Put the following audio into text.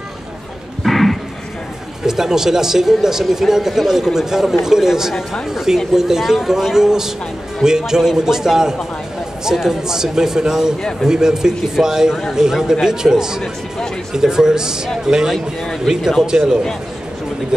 Estamos en la segunda semifinal que acaba de comenzar, mujeres 55 años. We enjoy with the star second semifinal, women 55, 800 meters. In the first lane, Rita Botello. In the